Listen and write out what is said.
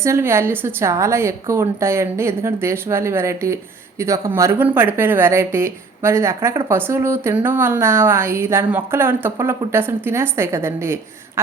Medicinal values చాలా ఎక్కువ ఉంటాయండి. ఎందుకంటే దేశవాళీ వెరైటీ, ఇది ఒక మరుగున పడిపోయిన వెరైటీ. మరి ఇది అక్కడక్కడ పశువులు తినడం వలన ఇలాంటి మొక్కలు ఏమైనా తుప్పల్లో పుట్టేసి తినేస్తాయి కదండి.